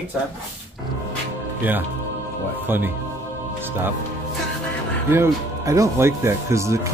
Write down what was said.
Time. Yeah. What? Funny. Stop. You know, I don't like that because the